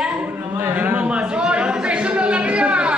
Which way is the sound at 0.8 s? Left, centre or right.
Right.